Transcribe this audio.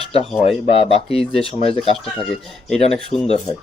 হয় বা বাকি যে সময়ে যে কাজটা থাকে এটা অনেক সুন্দর হয়।